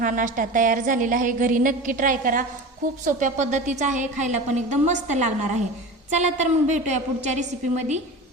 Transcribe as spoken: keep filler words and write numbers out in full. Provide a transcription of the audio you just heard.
हा नाश्ता तयार झालेला आहे. घरी नक्की ट्राय करा, खूप सोप्या पद्धतीचा आहे, खायला पण एकदम मस्त लागणार आहे. चला तर मग भेटूया पुढच्या रेसिपीमध्ये.